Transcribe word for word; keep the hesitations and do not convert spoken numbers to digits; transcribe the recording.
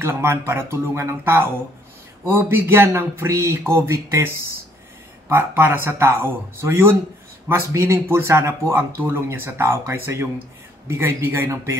Lang man para tulungan ng tao o bigyan ng free COVID test pa- para sa tao. So yun, mas meaningful sana po ang tulong niya sa tao kaysa yung bigay-bigay ng pera.